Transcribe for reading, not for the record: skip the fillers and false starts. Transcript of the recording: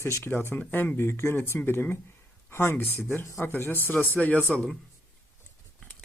Teşkilatının en büyük yönetim birimi hangisidir? Arkadaşlar sırasıyla yazalım.